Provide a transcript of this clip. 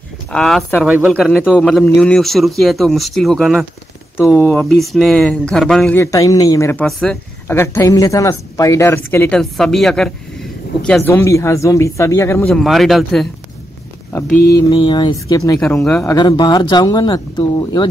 आज सर्वाइवल करने तो मतलब न्यू न्यू शुरू किया है तो मुश्किल होगा ना। तो अभी इसमें घर बनाने के लिए टाइम नहीं है मेरे पास। अगर टाइम लेता ना, स्पाइडर स्केलेटन सभी अगर वो क्या ज़ोंबी, हाँ ज़ोंबी सभी अगर मुझे मार ही डालते हैं। अभी मैं यहाँ स्केप नहीं करूँगा, अगर मैं बाहर जाऊँगा ना तो ये।